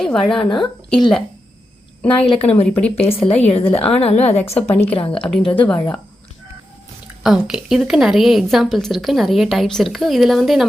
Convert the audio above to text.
வழானா இல்லை, நான் இலக்கண முறைப்படி பேசலை, எழுதலை, ஆனாலும் அதை அக்செப்ட் பண்ணிக்கிறாங்க அப்படின்றது வழா. ஓகே, இதுக்கு நிறைய எக்ஸாம்பிள்ஸ் இருக்குது, நிறைய டைப்ஸ் இருக்குது. இதில் வந்து நம்ம